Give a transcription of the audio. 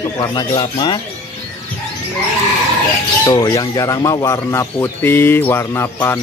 Untuk warna gelap mah. Tuh, yang jarang mah warna putih, warna pan.